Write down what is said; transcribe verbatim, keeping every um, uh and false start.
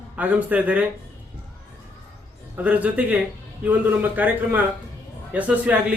ಆಗಮಿಸ್ತಾ ಇದ್ದಾರೆ. ಅದರ ಜೊತೆಗೆ ಈ ಒಂದು ನಮ್ಮ ಕಾರ್ಯಕ್ರಮ ಯಶಸ್ವಿ ಆಗಲಿ.